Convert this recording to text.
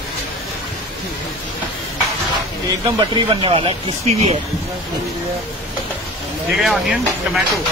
ये एकदम बटरी बनने वाला है, क्रिस्पी भी है। ये गया ऑनियन, टमाटो।